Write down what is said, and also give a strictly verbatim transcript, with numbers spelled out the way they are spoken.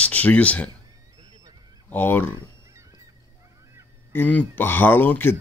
Trees हैं और इन पहाड़ों के।